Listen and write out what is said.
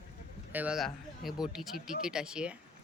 हे बघा, हे बोटीची तिकीट अशी आहे.